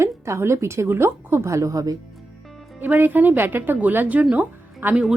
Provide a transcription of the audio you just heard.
তাহলে পিঠেগুলো খুব ভালো হবে। এবার এখানে ব্যাটারটা গোলার জন্য আমি